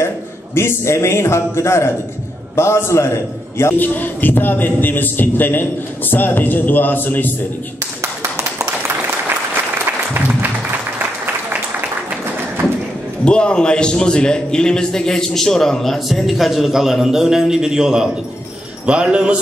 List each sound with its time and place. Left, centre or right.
0.6 s a man's voice: left
3.7 s a man's voice: left
8.0 s clapping: right
13.2 s a man's voice: centre